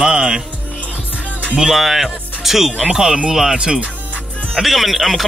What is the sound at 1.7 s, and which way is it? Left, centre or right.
Speech, centre.